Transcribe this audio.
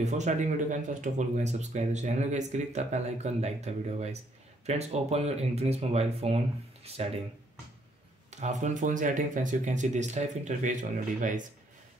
Before starting video, friends, first of all go and subscribe the channel guys, click the bell icon, like the video guys. Friends, open your Infinix mobile phone setting. After phone setting, friends, you can see this type interface on your device.